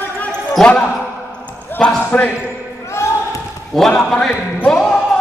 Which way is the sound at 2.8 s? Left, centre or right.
Left.